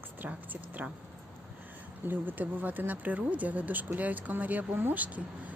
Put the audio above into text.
Екстрактів трав. Любите бувати на природі, але дошкуляють комарі або мошки?